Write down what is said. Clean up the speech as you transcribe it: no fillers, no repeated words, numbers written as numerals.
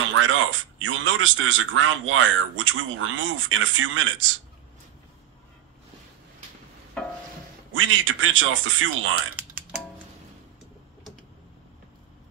Right off. You'll notice there's a ground wire which we will remove in a few minutes. We need to pinch off the fuel line.